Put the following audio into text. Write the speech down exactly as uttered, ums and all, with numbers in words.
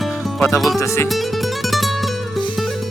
কথা বলতেছি।